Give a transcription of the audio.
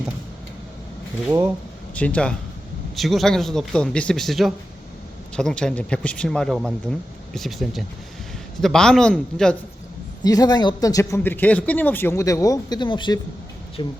그리고 진짜 지구상에서도 없던 미쓰비시죠? 자동차 엔진 197마력으로 만든 미쓰비시 엔진. 진짜 많은 진짜 이 세상에 없던 제품들이 계속 끊임없이 연구되고 끊임없이 지금.